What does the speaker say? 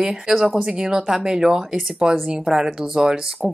Eu só consegui notar melhor esse pozinho para a área dos olhos com